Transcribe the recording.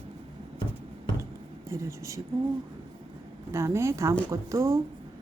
내려주시고, 그 다음에 다음 것도.